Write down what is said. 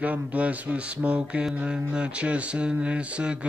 I'm blessed with smoking in the chest and it's a